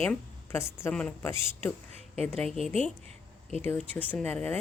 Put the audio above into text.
ప్రస్తుతం మనకు ఫస్ట్ ఎదురయ్యేది ఇటు చూస్తున్నారు కదా.